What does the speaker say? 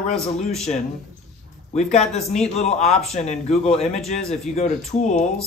Resolution, we've got this neat little option in Google Images. If you go to Tools.